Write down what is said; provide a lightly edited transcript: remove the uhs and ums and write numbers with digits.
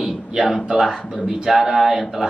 Yang telah berbicara, yang telah